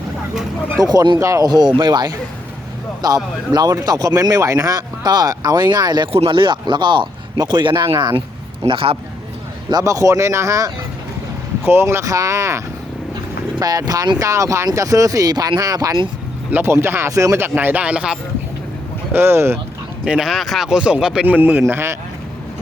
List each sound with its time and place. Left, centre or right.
0.8 s speech: right
1.2 s speech: right
1.5 s speech: right
8.6 s a man's voice: right
9.8 s speech: right
12.0 s speech: right
16.5 s speech: right
17.5 s speech: right
19.1 s speech: right
20.1 s speech: centre
21.2 s speech: right